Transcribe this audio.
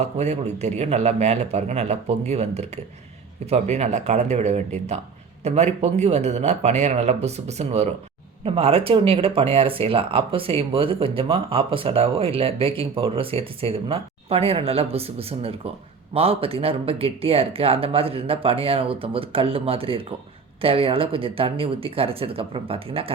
பார்க்கும்போதே உங்களுக்கு தெரியும், நல்லா மேலே பாருங்கள், நல்லா பொங்கி வந்திருக்கு. இப்போ அப்படியே நல்லா கலந்து விட வேண்டியது தான். இந்த மாதிரி பொங்கி வந்ததுன்னா பணியாரம் நல்லா புசு புசுன்னு வரும். நம்ம அரைச்ச உடனே கூட பணியாரம் செய்யலாம். அப்போ செய்யும்போது கொஞ்சமாக ஆப்ப சோடாவோ இல்லை பேக்கிங் பவுடரோ சேர்த்து செய்தோம்னா பணியாரம் நல்லா புசு புசுன்னு இருக்கும். மாவு பார்த்திங்கன்னா ரொம்ப கெட்டியாக இருக்குது. அந்த மாதிரி இருந்தால் பணியாரம் ஊற்றும் போது கல் மாதிரி இருக்கும். தேவையான அளவு கொஞ்சம் தண்ணி ஊற்றி கரைச்சதுக்கப்புறம் பார்த்திங்கன்னா.